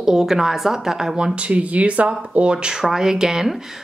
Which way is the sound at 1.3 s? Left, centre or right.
Right.